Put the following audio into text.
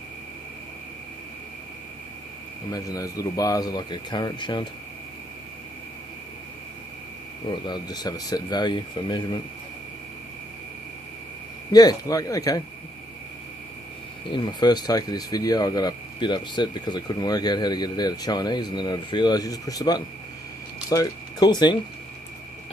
Imagine those little bars are like a current shunt. Or they'll just have a set value for measurement. Yeah, like, okay. In my first take of this video, I got a bit upset because I couldn't work out how to get it out of Chinese, and then I just realised you just push the button. So, cool thing.